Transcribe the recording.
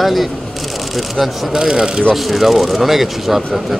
Per transitare in altri posti di lavoro, non è che ci sono altre alternative.